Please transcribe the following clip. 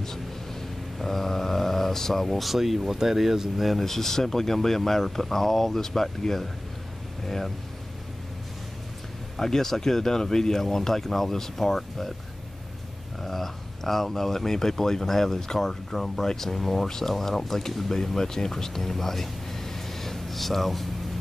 So we'll see what that is, and then it's just simply going to be a matter of putting all this back together. And I guess I could have done a video on taking all this apart, but I don't know that many people even have these cars with drum brakes anymore, so I don't think it would be of much interest to anybody. So.